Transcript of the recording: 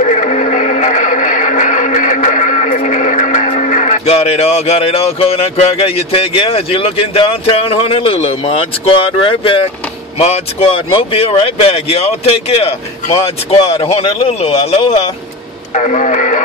Got it all, got it all, Coconut Cracker. You take care as you're looking downtown Honolulu. Mod Squad right back. Mod Squad Mobile right back. Y'all take care. Mod Squad Honolulu. Aloha.